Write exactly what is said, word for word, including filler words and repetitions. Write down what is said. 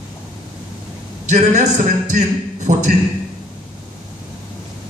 Jeremiah seventeen fourteen.